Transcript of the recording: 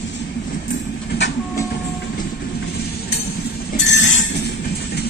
(no speech)